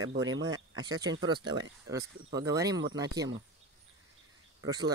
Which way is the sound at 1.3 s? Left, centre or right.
Centre.